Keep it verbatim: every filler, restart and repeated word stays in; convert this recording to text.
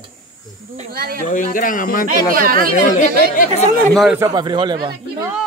Yo soy un gran amante de la sopa de frijoles. No, de sopa de frijoles, va. No.